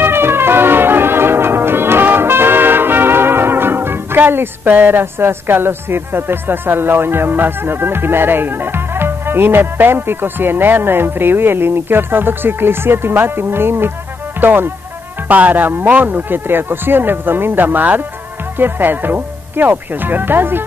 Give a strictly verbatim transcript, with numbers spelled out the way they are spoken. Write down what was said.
Καλησπέρα σας, καλώς ήρθατε στα σαλόνια μας. Να δούμε τι μέρα είναι. Είναι πέμπτη είκοσι εννέα Νοεμβρίου, η Ελληνική Ορθόδοξη Εκκλησία τιμά τη μνήμη των Παραμόνου και τριακοσίων εβδομήντα Μάρτ και Φέδρου και όποιος γιορτάζει.